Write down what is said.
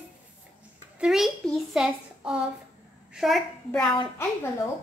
Three pieces of short brown envelope.